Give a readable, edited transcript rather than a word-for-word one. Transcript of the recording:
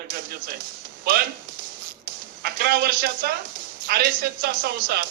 गरजेचं आहे. पण 11 वर्षाचा RSS चा संसार.